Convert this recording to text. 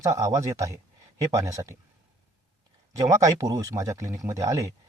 आवाज येत आहे हे पाहण्यासाठी. जेव्हा काही पुरुष माझ्या क्लिनिकमध्ये आले.